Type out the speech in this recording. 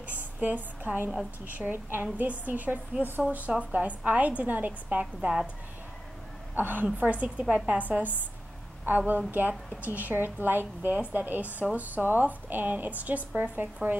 This kind of t-shirt, and this t-shirt feels so soft, guys. I did not expect that for 65 pesos I will get a t-shirt like this that is so soft, and it's just perfect for